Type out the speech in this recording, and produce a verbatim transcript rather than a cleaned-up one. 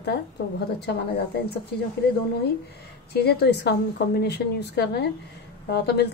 है, तो बहुत अच्छा माना जाता है इन सब चीज़ों के लिए, दोनों ही चीज़ें। तो इसका हम कॉम्बिनेशन यूज़ कर रहे हैं। तो मिलते।